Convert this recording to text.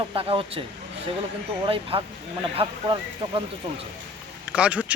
টাকা হচ্ছে সেগুলো কিন্তু ওরাই ভাগ করার চক্রান্ত চলছে। কাজ হচ্ছে।